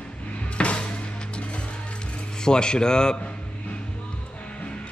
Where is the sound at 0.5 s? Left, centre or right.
Left.